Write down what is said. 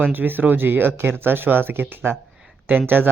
25 रोजी अखेरचा श्वास घेतला. त्यांच्या.